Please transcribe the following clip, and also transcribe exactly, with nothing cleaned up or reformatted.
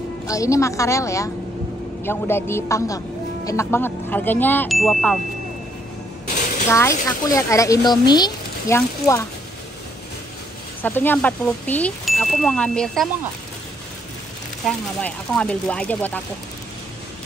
Uh, ini makarel ya, yang udah dipanggang. Enak banget, harganya dua pound. Guys, aku lihat ada Indomie yang kuah. Satunya empat puluh p. Aku mau ngambil, saya mau nggak? Saya nggak mau ya, aku ngambil dua aja buat aku.